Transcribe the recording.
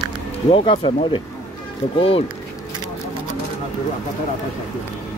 Luo o cafè, mori. Cool.